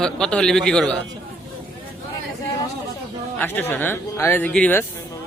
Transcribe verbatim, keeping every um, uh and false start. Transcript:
কত হলে বিক্রি করবা? আটশো না? আর এই যে গিরিবাস?